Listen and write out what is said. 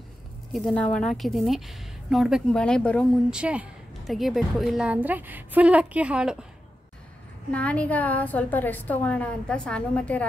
ಇದನ್ನು ಒಣಹಾಕಿದ್ದೀನಿ, ನೋಡ್ಬೇಕು ಮಳೆ ಬರೋ ಮುಂಚೆ ತೆಗಿಬೇಕು, ಇಲ್ಲ ಅಂದರೆ ಫುಲ್ ಅಕ್ಕಿ ಹಾಳು. ನಾನೀಗ ಸ್ವಲ್ಪ ರೆಸ್ಟ್ ತೊಗೊಳ್ಳೋಣ ಅಂತ ಸಾನು ಮತ್ತು.